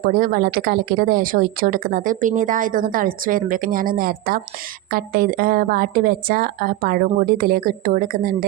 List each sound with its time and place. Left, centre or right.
0.0 s speech: right